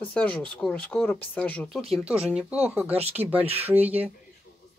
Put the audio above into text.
Посажу, скоро-скоро посажу. Тут им тоже неплохо, горшки большие.